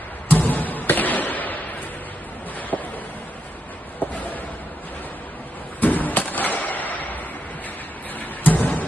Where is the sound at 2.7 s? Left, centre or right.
Left.